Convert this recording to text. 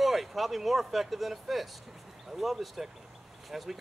Probably more effective than a fist. I love this technique. As we